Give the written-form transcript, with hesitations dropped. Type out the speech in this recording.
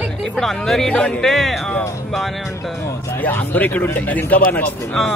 ఇప్పుడు అందరు ఈడ ఉంటే బాగానే ఉంటుంది. అందరూ ఇక్కడ ఉంటే ఇది ఇంకా బాగా నచ్చుతుంది.